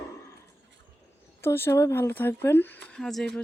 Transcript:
তো সবাই ভালো থাকবেন। আজ এই।